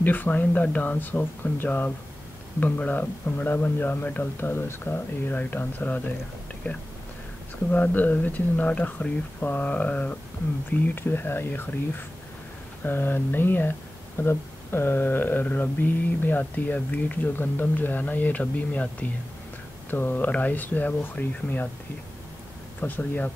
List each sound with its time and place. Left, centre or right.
0.0 s speech: left
10.7 s speech: left
22.8 s speech: left